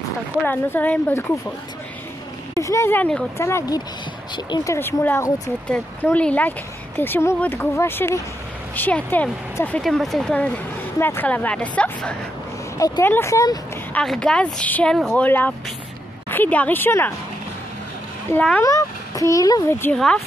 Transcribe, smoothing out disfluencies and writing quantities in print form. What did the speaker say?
תצטרכו לענות עליהם בתגובות. לפני זה אני רוצה להגיד שאם תרשמו לערוץ ותתנו לי לייק, תרשמו בתגובה שלי שאתם צפיתם בסרטון הזה מההתחלה ועד הסוף, אתן לכם ארגז של רולאפס. חידה ראשונה: למה פיל וג'ירף